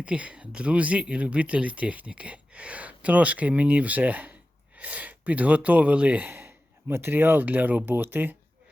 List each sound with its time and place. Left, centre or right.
0.0 s speech: centre